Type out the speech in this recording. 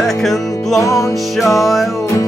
Second blonde child.